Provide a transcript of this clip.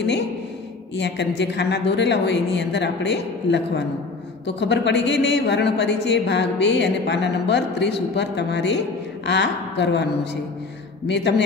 અહીંયા જે ખાના દોરેલા હોય એની અંદર આપણે લખવાનું. તો ખબર પડી ગઈ ને? વર્ણ પરિચય ભાગ 2 અને પાના નંબર 30 ઉપર તમારે આ કરવાનું છે. મેં તમને.